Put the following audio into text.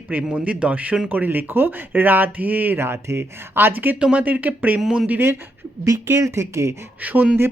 প্রেম মন্দির দর্শন করে লেখো রাধে রাধে। আজকে তোমাদেরকে প্রেম মন্দিরের বিকেল থেকে সন্ধে।